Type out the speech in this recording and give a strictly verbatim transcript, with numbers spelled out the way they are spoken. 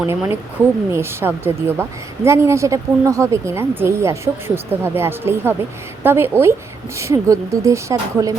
মনে মনে খুব মেয়ের শখ, যদিও বা জানি না সেটা পূর্ণ হবে কি না, যেই আসুক সুস্থভাবে আসলেই হবে। তবে ওই দুধের স্বাদ ঘোলে।